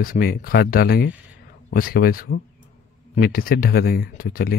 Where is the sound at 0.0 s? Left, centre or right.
Left.